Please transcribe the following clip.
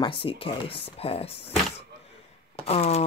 My suitcase, purse.